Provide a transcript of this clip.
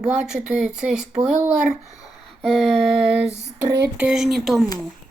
Бачити цей спойлер з 3 тижні тому.